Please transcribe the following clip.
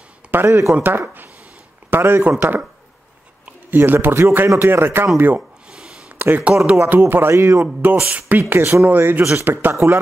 Pare de contar, pare de contar. Y el Deportivo Cali no tiene recambio. Córdoba tuvo por ahí dos piques, uno de ellos espectacular.